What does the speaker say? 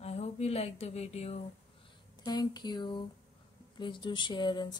I hope you like the video. Thank you. Please do share and